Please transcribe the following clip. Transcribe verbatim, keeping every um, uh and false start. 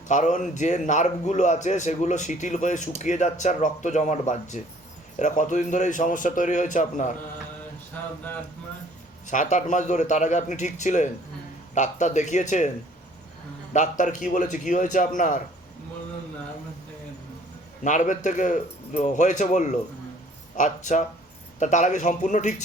কারণ যে নার্ভগুলো আছে সেগুলো শিথিল হয়ে শুকিয়ে যাচ্ছে আর রক্ত জমাট বাঁধছে। এরা কতদিন ধরে এই সমস্যা তৈরি হয়েছে আপনার? সাত আট মাস। সাত আট মাস ধরে। তার আগে আপনি ঠিক ছিলেন? ডাক্তার দেখিয়েছেন? ডাক্তার কি বলেছে, কি হয়েছে আপনার? বললো নার্ভের থেকে। নার্ভের থেকে হয়েছে বললো। আচ্ছা, তা তার আগে সম্পূর্ণ ঠিক।